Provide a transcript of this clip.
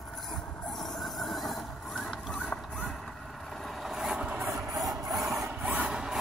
(no speech)